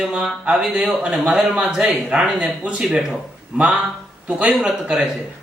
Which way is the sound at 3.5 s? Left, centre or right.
Centre.